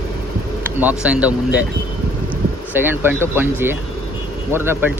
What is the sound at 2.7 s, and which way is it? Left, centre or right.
Speech, centre.